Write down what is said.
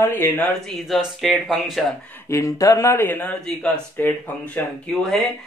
Energy is a state function. Internal energy का state function Q है।